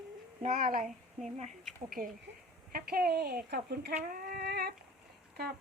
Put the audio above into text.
น้องอะไร นี่มา โอเค โอเค ขอบคุณครับ ครับ